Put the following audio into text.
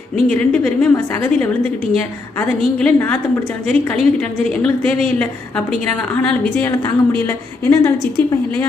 நீங்கள் ரெண்டு பேருமே சகதியில் விழுந்துக்கிட்டீங்க, அதை நீங்களே நாத்தம் பிடிச்சாலும் சரி கழுவிக்கிட்டாலும் சரி எங்களுக்கு தேவையில்லை அப்படிங்கிறாங்க. ஆனாலும் விஜயால் தாங்க முடியல. என்ன இருந்தாலும் சித்தி பையன் இல்லையா,